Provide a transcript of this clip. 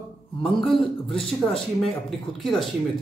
मंगल वृश्चिक राशि में अपनी खुद की राशि में।